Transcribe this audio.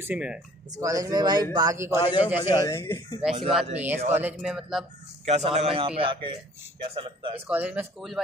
इसी में है। इस कॉलेज में भाई बाकी कॉलेज है जैसे वैसी बात नहीं है। इस कॉलेज में मतलब कैसा लगा यहाँ पे आके, कैसा लगता है? इस कॉलेज में स्कूल।